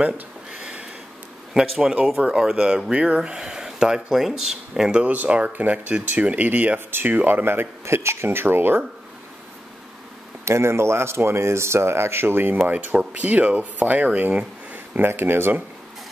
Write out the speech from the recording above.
Next one over are the rear dive planes, and those are connected to an ADF2 automatic pitch controller. And then the last one is actually my torpedo firing mechanism.